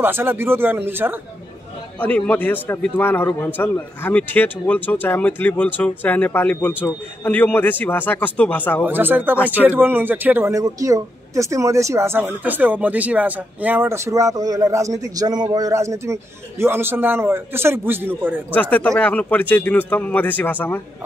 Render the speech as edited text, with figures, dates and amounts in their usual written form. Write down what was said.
भाषालाई विरोध गर्न मिल्छ र? अनि मधेसका विद्वानहरू भन्छन् हामी ठेट बोल्छौँ, चाहे मैथिली बोल्छौँ, चाहे नेपाली बोल्छौँ, अनि यो मधेसी भाषा कस्तो भाषा हो? जसरी तपाईँ ठेट बोल्नुहुन्छ, ठेट भनेको के हो? त्यस्तै मधेसी भाषा भने त्यस्तै हो। मधेसी भाषा यहाँबाट सुरुवात हो, यसलाई राजनीतिक जन्म भयो, राजनीतिक यो अनुसन्धान भयो, त्यसरी बुझिदिनु पर्यो। जस्तै तपाईँ आफ्नो परिचय दिनुहोस् त मधेसी भाषामा।